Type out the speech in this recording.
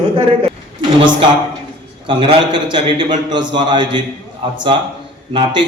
सहकार्य. नमस्कार. कंग्राळकर चॅरिटेबल ट्रस्टद्वारा आयोजित आजचा नाते.